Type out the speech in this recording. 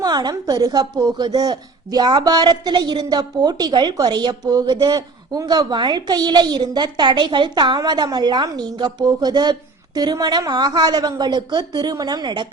வருமானம் பெருக போகுது. வியாபாரத்துல இருந்த போட்டிகள் குறைய போகுது. உங்க வாழ்க்கையில இருந்த தடைகள் தாமதமெல்லாம் நீங்க போகுது. திருமணம் ஆகாதவங்களுக்கு திருமணம் நடக்க.